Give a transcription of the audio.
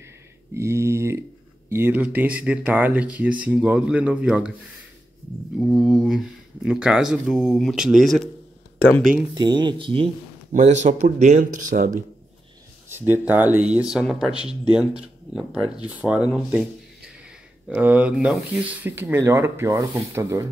E ele tem esse detalhe aqui, assim, igual do Lenovo Yoga. No caso do Multilaser também tem aqui, mas é só por dentro, sabe? Esse detalhe aí é só na parte de dentro, na parte de fora não tem. Não que isso fique melhor ou pior o computador.